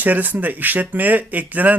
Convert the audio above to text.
İçerisinde işletmeye eklenen.